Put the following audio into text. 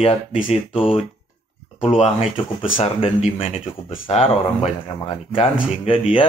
Lihat di situ peluangnya cukup besar dan demand-nya cukup besar, orang banyak yang makan ikan, sehingga dia